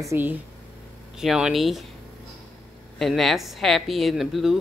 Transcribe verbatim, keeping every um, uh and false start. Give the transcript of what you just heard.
Johnny, and that's Happy in the blue.